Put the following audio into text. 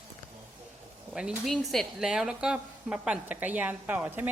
วันนี้วิ่งเสร็จแล้วแล้วก็มาปั่นจักรยานต่อใช่ไหม